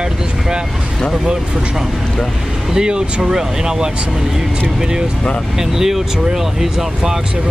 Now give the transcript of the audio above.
Tired of this crap. We're voting for Trump. Yeah. Leo Terrell, you know, I watch some of the YouTube videos, Right. And Leo Terrell, he's on Fox every